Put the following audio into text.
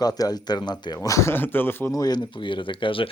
Альтернативу. Телефонує, не повірите, каже.